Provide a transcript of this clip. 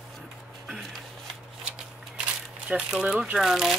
Just a little journal.